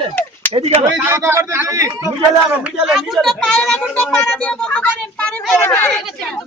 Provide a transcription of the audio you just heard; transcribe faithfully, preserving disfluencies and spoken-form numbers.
এদিকে মিডলে আনো, মিডলে মিডলে। পায়ের আগুনটা পাড়া দিয়ে বন্ধ করেন, পাড়ে।